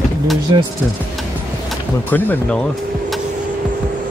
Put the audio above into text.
Le geste, on le connaît maintenant, hein.